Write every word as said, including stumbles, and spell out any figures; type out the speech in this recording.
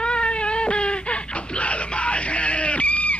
Blood in my hair.